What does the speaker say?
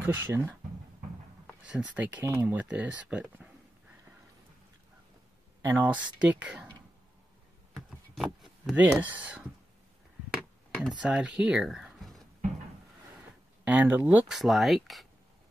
cushion since they came with this, and I'll stick this inside here. And it looks like